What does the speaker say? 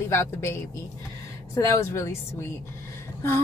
Leave out the baby. So that was really sweet.